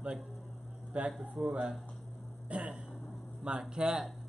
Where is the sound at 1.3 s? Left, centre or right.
Right.